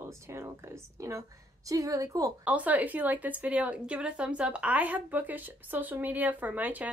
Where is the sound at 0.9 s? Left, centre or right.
Right.